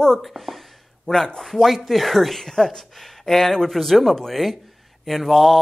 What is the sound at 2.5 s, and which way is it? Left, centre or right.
Speech, left.